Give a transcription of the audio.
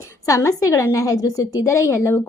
ಸಮಸ್ಯೆಗಳನ್ನು ಎದುರಿಸುತ್ತಿದ್ದರೆ ಎಲ್ಲವೂ.